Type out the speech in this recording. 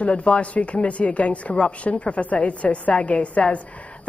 Advisory Committee Against Corruption, Professor Itse Sagay, says